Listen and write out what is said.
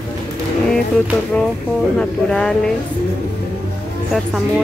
Frutos rojos, naturales, zarzamora.